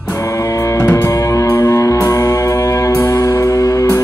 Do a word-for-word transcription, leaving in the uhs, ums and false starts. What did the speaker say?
(no speech)